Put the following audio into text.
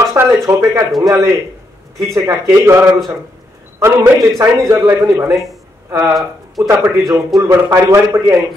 बस्ताले छोपेका ढुङ्गाले थिचेका केही घरहरू छन्। अनि मैले चाइनिजहरूलाई पनि भने उतापट्टि जाउँ, पुलबाट पारिवारीपट्टि आयौँ।